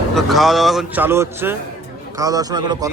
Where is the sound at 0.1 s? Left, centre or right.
Centre.